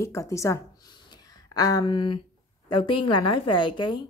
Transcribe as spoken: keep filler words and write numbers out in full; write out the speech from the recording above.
Cortisol. Um, đầu tiên là nói về cái.